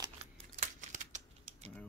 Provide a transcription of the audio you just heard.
I